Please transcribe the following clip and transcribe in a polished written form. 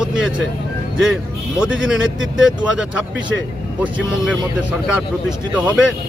নিয়েছে যে মোদিজির নেতৃত্বে 2026-এ পশ্চিমবঙ্গের মধ্যে সরকার প্রতিষ্ঠিত হবে।